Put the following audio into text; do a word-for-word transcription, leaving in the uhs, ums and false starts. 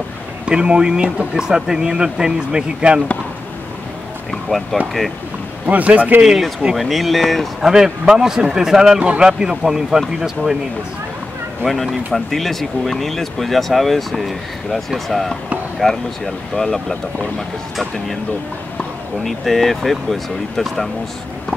El movimiento que está teniendo el tenis mexicano? ¿En cuanto a qué? Pues es infantiles, que juveniles. A ver, vamos a empezar algo rápido con infantiles, juveniles. Bueno, en infantiles y juveniles, pues ya sabes, eh, gracias a, a Carlos y a toda la plataforma que se está teniendo con I T F, pues ahorita estamos